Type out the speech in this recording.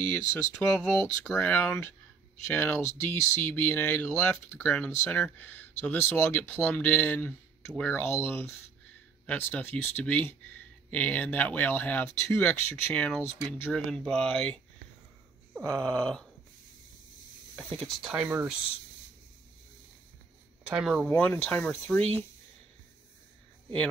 It says 12 volts ground, channels D, C, B, and A to the left, the ground in the center. So this will all get plumbed in to where all of that stuff used to be. And that way I'll have two extra channels being driven by, I think it's timer 1 and timer 3. And